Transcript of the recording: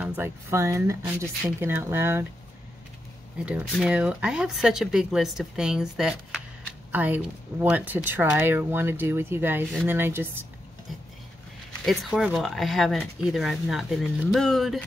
Sounds like fun. I'm just thinking out loud. I don't know. I have such a big list of things that I want to try or want to do with you guys, and then I just, it's horrible. I haven't either. I've not been in the mood.